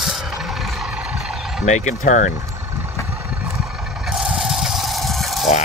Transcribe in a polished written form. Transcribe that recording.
Make him turn. Wow.